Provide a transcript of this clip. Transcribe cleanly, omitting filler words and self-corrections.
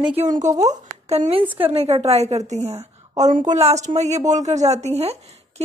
यानी कि उनको वो कन्विंस करने का ट्राई करती हैं और उनको लास्ट में ये बोल कर जाती हैं कि।